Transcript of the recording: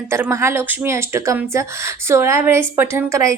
नंतर महालक्ष्मी अष्टकमचं 16 वेळेस पठण करायचं.